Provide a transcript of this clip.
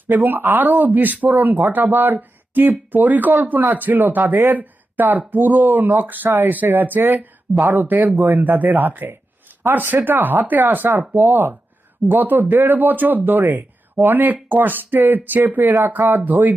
এবং আরও বিস্ফোরণ ঘটাবার কি পরিকল্পনা ছিল তাদের, তার পুরো নকশা এসে গেছে ভারতের গোয়েন্দাদের হাতে। আর সেটা হাতে আসার পর গত 1.5 বছর ধরে অনেক কষ্টে চেপে রাখা।